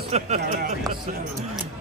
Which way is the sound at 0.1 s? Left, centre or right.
Right.